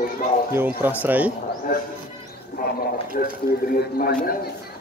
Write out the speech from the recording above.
ញោមប្រុសស្រី។